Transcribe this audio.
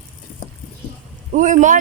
Uy, man.